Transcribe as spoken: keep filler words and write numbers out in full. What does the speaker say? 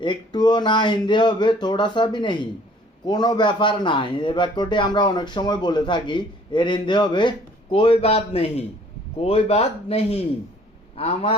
একটুও না হিন্দি হবে थोड़ा सा भी नहीं। কোনো ব্যাপার না, এই বাক্যটি আমরা অনেক সময় বলে থাকি, এর হিন্দি হবে कोई बात नहीं, कोई बात नहीं। আমার।